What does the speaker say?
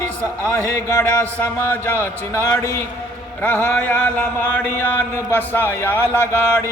आहे गाड्या समाजाची नाडी, रहायाला माडी आन बसायाला गाडी.